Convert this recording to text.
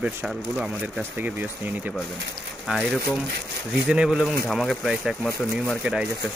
শালগুলো আমাদের কাছ থেকে ভিউয়ার্স নিয়ে নিতে পারবেন। আর এরকম রিজনেবল এবং ধামাকা প্রাইস একমাত্র নিউ মার্কেট আইজা।